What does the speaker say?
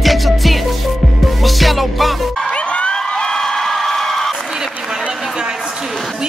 Presidential tits, Michelle Obama. Sweet of you. I love you guys too. We